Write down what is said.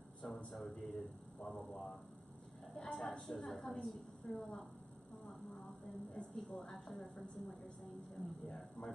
So-and-so dated blah, blah, blah. Yeah, I have seen Attached as that reference. coming through a lot more often, is people actually referencing what you're saying too. Yeah, my